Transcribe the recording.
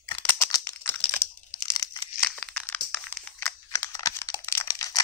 (no speech)